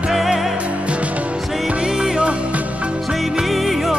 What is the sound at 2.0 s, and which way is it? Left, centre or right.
Music, right.